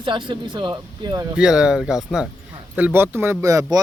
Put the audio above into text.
400 piece পেয়ারা গাছ। পেয়ারার গাছ না? তাহলে বর্তমানে।